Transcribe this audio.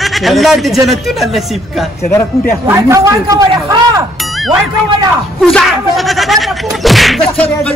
الله دې جنتونه نصیب کا. چې دره کوټه. وای کا، وای کا، وای ها، وای کا، وای.